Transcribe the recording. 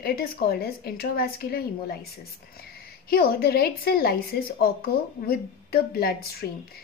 It is called as intravascular hemolysis. Here, the red cell lysis occur with the bloodstream.